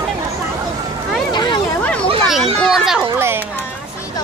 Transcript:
熒光真係好靚啊！